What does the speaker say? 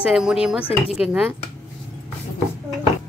முடியுமோ செஞ்சுக்கோங்க.